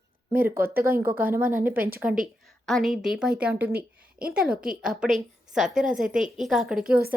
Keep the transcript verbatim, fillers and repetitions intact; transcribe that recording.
మీరు కొత్తగా ఇంకొక అనుమానాన్ని పెంచకండి అని దీప అయితే అంటుంది. ఇంతలోకి అప్పుడే సత్యరాజ్ అయితే ఇక అక్కడికి వస్తాడు.